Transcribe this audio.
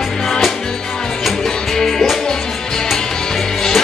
One more time.